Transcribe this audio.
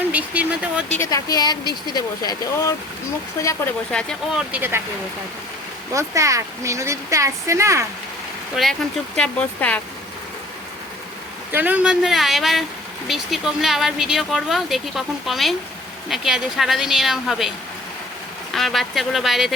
বৃষ্টির মধ্যে ওর দিকে তাকিয়ে এক দৃষ্টিতে বসে আছে, ওর মুখ সোজা করে বসে আছে, ও ওর দিকে তাকিয়ে বসে আছে। বস থাক, মিনু দিদিতে আসছে না, তোরা এখন চুপচাপ বস থাক। চলুন বন্ধুরা, এবার বৃষ্টি কমলে আবার ভিডিও করব, দেখি কখন কমে, নাকি আজ সারাদিন এরম হবে। আমার বাচ্চাগুলো বাইরে।